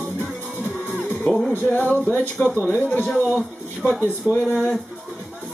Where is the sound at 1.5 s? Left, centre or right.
Left.